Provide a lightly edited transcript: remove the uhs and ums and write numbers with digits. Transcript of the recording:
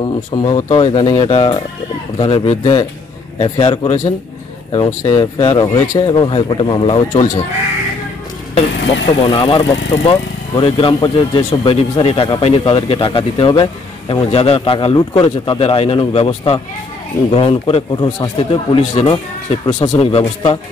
সম্ভবত ইদানিং এটা প্রধানের বিরুদ্ধে এফআইআর করেছেন এবং সে এফআইআর হয়েছে এবং হাইকোর্টে মামলাও চলছে। বক্তব্য না, আমার বক্তব্য গরিব গ্রাম পঞ্চায়েত যেসব বেনিফিশিয়ারি টাকা পায়নি তাদেরকে টাকা দিতে হবে এবং যারা টাকা লুট করেছে তাদের আইনানুগ ব্যবস্থা গ্রহণ করে কঠোর শাস্তি দিতে পুলিশ যেন সেই প্রশাসনিক ব্যবস্থা।